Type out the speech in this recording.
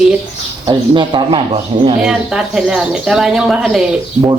ปิด ไอ้แม่ตัดมาบ่เนี่ย แม่นตัดให้แล้วเนี่ยแต่ว่ายังบ่ทันได้ บน